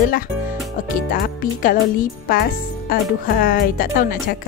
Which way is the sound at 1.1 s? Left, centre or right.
Left.